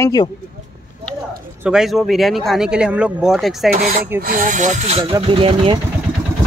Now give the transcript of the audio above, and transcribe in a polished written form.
Thank you. So guys, वो बिरयानी खाने के लिए हम लोग बहुत एक्साइटेड है क्योंकि वो बहुत ही गजब बिरयानी है।